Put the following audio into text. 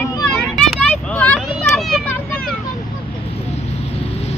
Park, park, park.